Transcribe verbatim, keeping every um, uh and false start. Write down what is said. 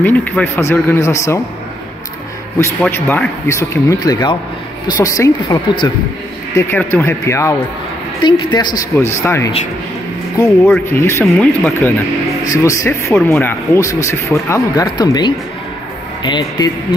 Que vai fazer a organização. O Spot Bar, isso aqui é muito legal. O pessoal sempre fala: "Putz, eu quero ter um happy hour." Tem que ter essas coisas, tá, gente? Coworking, isso é muito bacana. Se você for morar ou se você for alugar também, é ter.